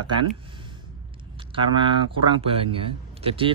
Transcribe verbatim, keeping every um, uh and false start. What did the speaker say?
Kan karena kurang bahannya, jadi.